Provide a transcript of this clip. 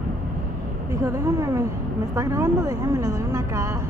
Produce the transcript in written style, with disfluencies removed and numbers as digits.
Dijo, déjame, me está grabando, déjame, le doy una cara.